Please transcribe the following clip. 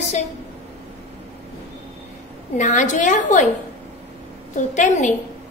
ના જોયા હોય તો તેમને.